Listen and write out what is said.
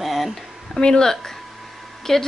Man, I mean, look. Kid.